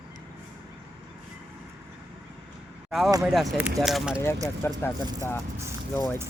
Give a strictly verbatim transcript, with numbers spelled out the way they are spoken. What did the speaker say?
આવા મળ્યા છે અત્યારે અમારે એક એક કરતા કરતા. જો.